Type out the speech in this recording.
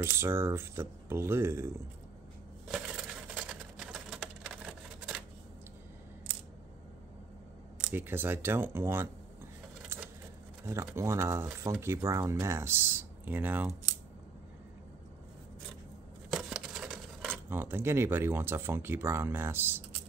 Preserve the blue. Because I don't want a funky brown mess, you know? I don't think anybody wants a funky brown mess.